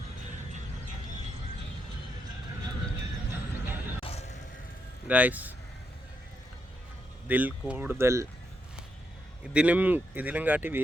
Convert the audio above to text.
Guys, ഇതിൽ കൂടുതൽ ഇതിലും കാട്ടി.